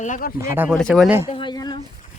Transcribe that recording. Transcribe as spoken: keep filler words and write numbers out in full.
ভাটা পড়েছে বলে। হয় যেন।